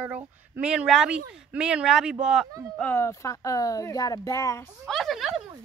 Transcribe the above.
Turtle. Me and Rabby bought got a bass. Oh, there's another one.